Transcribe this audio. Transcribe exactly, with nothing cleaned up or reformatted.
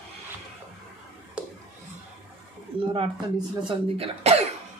இன்னொரு அடுத்த டிஷ்ஷில் சந்திக்கிறேன்.